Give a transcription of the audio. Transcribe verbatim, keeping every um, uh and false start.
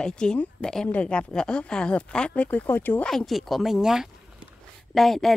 Bảy chín để em được gặp gỡ và hợp tác với quý cô chú anh chị của mình nha. Đây, đây.